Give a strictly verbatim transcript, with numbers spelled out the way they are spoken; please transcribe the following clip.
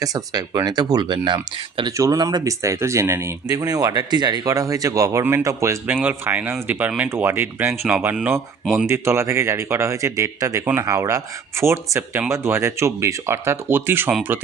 Subscribe করে নিতে ভুলবেন না। তাহলে চলুন আমরা বিস্তারিত জেনে নিই। দেখুন, এই অর্ডারটি জারি করা হয়েছে Government of West Bengal Finance Department, Audit Branch, Nabanna, Mandirtala থেকে জারি করা হয়েছে। ডেটটা দেখুন, হাওড়া, ফোর্থ সেপ্টেম্বর দু হাজার চব্বিশ, অর্থাৎ অতি সম্প্রতি।